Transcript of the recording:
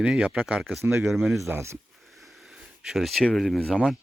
Yaprak arkasında görmeniz lazım. Şöyle çevirdiğimiz zaman.